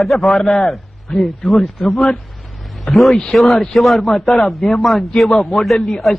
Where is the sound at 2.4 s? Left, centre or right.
Centre.